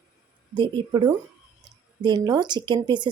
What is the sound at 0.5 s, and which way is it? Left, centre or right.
A woman's voice, centre.